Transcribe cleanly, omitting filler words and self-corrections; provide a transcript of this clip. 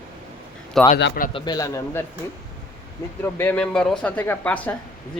તો આજ આપણા તબેલાની અંદરથી મિત્રો બે મેમ્બર ઓછા થઈ ગયા પાછા.